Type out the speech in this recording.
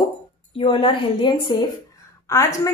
You all are healthy and safe. आज मैं